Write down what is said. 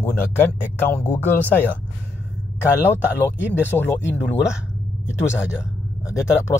Menggunakan akaun Google saya. Kalau tak login, dia suruh login dululah. Itu sahaja. Dia tak ada.